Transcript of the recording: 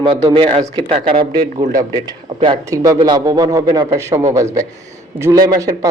মাধ্যমে আজকে টাকার update, gold update. আপনি আর্থিকভাবে লাভবান হবেন, আপনার সময় বাঁচবে। জুলাই মাসের 5